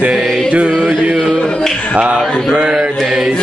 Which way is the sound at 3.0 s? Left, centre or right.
Right.